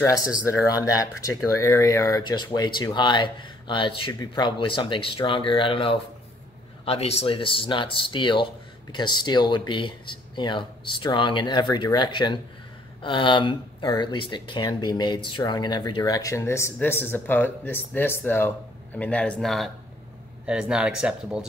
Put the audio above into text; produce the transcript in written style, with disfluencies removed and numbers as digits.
Stresses that are on that particular area are just way too high. It should be probably something stronger. I don't know. Obviously, this is not steel, because steel would be, you know, strong in every direction, or at least it can be made strong in every direction. This though, I mean, that is not acceptable.